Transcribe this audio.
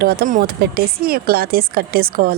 తర్వాత మూత పెట్టేసి క్లాత్ వేసి కట్టేసుకోవాలి.